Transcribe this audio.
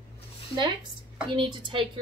Next, you need to take your